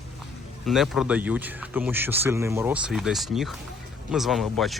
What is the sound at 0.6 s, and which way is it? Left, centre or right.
Speech, centre.